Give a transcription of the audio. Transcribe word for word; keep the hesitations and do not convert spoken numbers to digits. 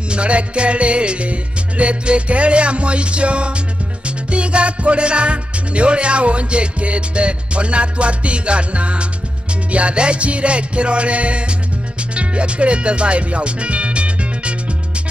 No reke rĩrĩ rĩtuĩke rĩa mũico, tiga kũrĩra nĩ ũrĩa ũnjĩkĩte, ona twatigana ndiathecire kĩrore. Ndiekĩrĩte thaĩri hau.